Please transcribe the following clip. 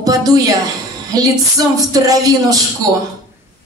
Упаду я лицом в травинушку.